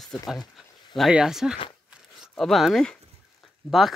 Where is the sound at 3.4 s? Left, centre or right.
Centre.